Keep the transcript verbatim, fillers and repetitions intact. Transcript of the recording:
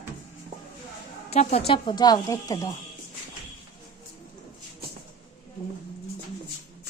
চাপো চাপো, যাও দেখতে দাও।